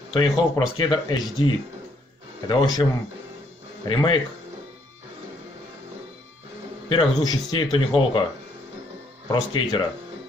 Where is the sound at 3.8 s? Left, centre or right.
Centre.